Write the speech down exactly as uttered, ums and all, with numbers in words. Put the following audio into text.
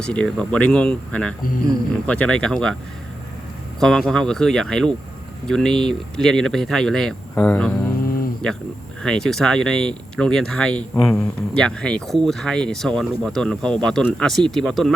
สิได้แบบบ่ได้งงหั้นนะ อืม เพราะจังไดก็เฮาก็ความหวังของเฮาก็คืออยากให้ลูกอยู่ในเรียนอยู่ในประเทศไทยอยู่แล้ว เออ เนาะ อยากให้ศึกษาอยู่ในโรงเรียนไทย อืมอืม อยากให้ครูไทยนี่สอนลูกบ่าวต้นเพราะว่าบ่าวต้นอาชีพที่บ่าวต้น